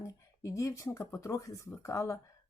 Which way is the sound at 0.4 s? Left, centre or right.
Left.